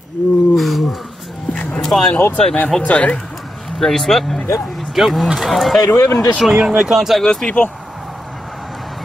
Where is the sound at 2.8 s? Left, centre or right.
Left.